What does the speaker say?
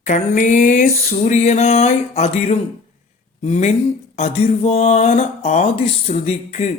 கண்ணே சூரியனாய் அதிரும் மென் அதிர்வான ஆதிஸ்ருதிக்கு.